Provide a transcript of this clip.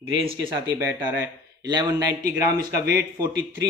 Grains के साथ ये बैट आ रहा है। 1190 ग्राम इसका वेट, 43